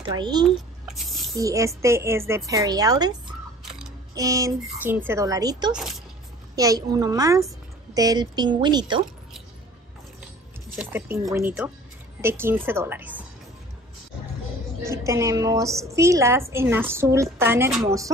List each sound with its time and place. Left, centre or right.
0.0 s a woman's voice: centre
0.9 s squish: centre
1.3 s a woman's voice: centre
5.8 s speech: centre
6.5 s a woman's voice: centre
10.8 s a woman's voice: centre
14.8 s a woman's voice: centre